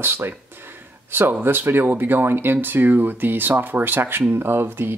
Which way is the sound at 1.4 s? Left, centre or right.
Right.